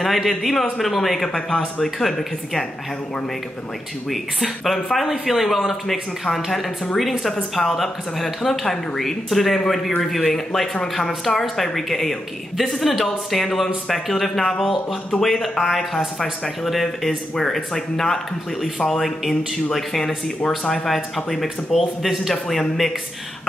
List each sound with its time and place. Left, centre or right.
0.0 s speech: centre
4.1 s speech: centre
20.4 s speech: centre
20.8 s speech: centre